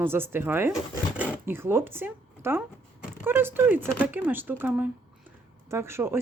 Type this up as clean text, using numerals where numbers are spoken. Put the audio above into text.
Застигає, і хлопці там користуються такими штуками. Так що ось.